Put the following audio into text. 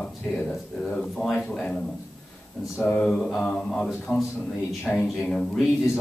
Puppeteer. That's a vital element. And so I was constantly changing and redesigning.